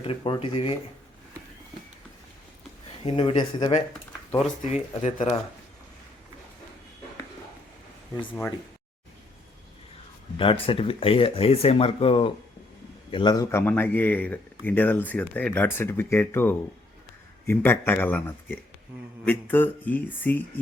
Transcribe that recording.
Trip ಹೊರಟಿದ್ದೀವಿ. ಇನ್ನೂ videos ಇದ್ದಾವೆ, ತೋರಿಸ್ತೀವಿ. ಅದೇ ಥರ ಯೂಸ್ ಮಾಡಿ. Dot ISI mark ಎಲ್ಲಾದ್ರೂ ಕಾಮನ್ ಆಗಿ ಇಂಡಿಯಾದಲ್ಲಿ ಸಿಗುತ್ತೆ. Dot certificate impact ಆಗಲ್ಲ ಅನ್ನೋದಕ್ಕೆ ವಿತ್ ECE.